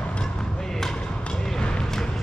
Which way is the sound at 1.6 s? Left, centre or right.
Left.